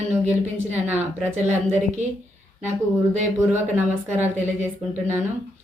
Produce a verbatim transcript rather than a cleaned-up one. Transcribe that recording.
నన్ను గెలిపించిన నా ప్రజలందరికీ నాకు హృదయపూర్వక నమస్కారాలు తెలియజేసుకుంటున్నాను.